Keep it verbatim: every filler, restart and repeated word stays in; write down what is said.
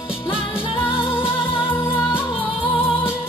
La la la la la.